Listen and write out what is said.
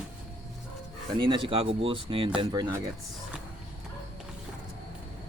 Kanina Chicago Bulls, ngayon Denver Nuggets.